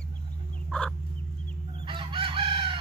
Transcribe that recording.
(no speech)